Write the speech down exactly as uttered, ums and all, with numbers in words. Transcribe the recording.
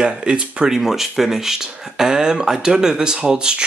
Yeah, it's pretty much finished. Um, I don't know if this holds